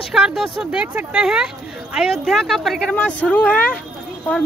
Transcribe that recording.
नमस्कार दोस्तों, देख सकते हैं अयोध्या का परिक्रमा शुरू है और।